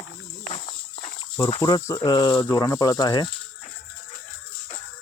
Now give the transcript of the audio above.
भरपूरच जोरानं पळत आहे.